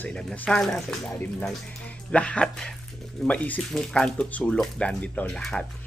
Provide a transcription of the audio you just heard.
Sa ilalim ng sala, sa ilalim ng lahat. Maisip mong kanto't sulok, nandito lahat.